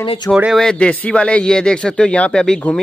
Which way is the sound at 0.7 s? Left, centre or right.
Left.